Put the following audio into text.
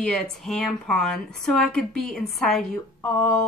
A tampon so I could be inside you all.